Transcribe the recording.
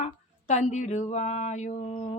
தந்திடுவாயோ.